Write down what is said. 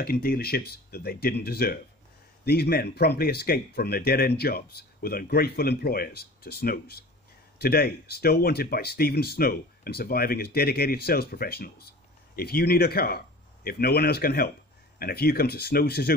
In dealerships that they didn't deserve. These men promptly escaped from their dead-end jobs with ungrateful employers to Snow's. Today, still wanted by Stephen Snow and surviving as dedicated sales professionals. If you need a car, if no one else can help, and if you come to Snow Suzuki,